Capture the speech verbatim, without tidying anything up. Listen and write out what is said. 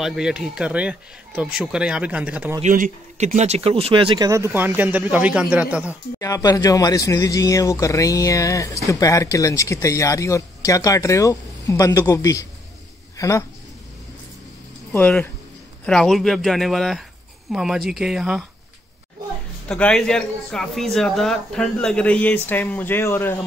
आज भैया ठीक कर रहे हैं, तो अब शुक्र है यहाँ पे गंद खत्म हो। क्यों जी, कितना चिक्कड़, उस वजह से क्या था दुकान के अंदर भी काफ़ी गंद रहता था। यहाँ पर जो हमारे सुनिधि जी हैं वो कर रही हैं दोपहर के लंच की तैयारी। और क्या काट रहे हो? बंद गोभी है ना। और राहुल भी अब जाने वाला है मामा जी के यहाँ। तो गाइस यार काफ़ी ज़्यादा ठंड लग रही है इस टाइम मुझे, और।